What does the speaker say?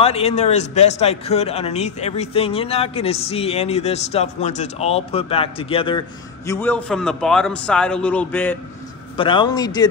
Got in there as best I could underneath everything. You're not gonna see any of this stuff once it's all put back together. You will from the bottom side a little bit, but I only did